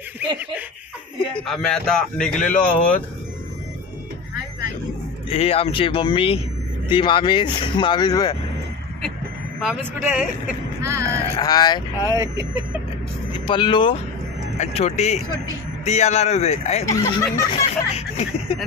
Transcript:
आम्ही आता निघलेलो आहोत. ही आमची मम्मी, ती मामीस, मामीस. मामीच कुठे आहे? हाय. हाय. ती पल्लू आणि छोटी ती येणारच आहे.